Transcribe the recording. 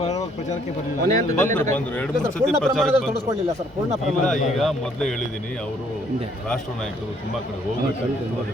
ಪ್ರಚಾರಕ್ಕೆ ಬರಲಿಲ್ಲ. ಬಂದ್ರು, 2-3 ಸತಿ ಪ್ರಚಾರಕ್ಕೆ ಬಂದ್ರು. ತೊಡಸ್ಕೊಳ್ಳಿಲ್ಲ ಸರ್, ಪೂರ್ಣ. ಇಲ್ಲ, ಈಗ ಮೊದಲೇ ಹೇಳಿದ್ದೀನಿ, ಅವರು ರಾಷ್ಟ್ರ ನಾಯಕರು ತುಂಬಾ ಕಡೆ ಹೋಗ್ಬೇಕಾಗಿತ್ತು.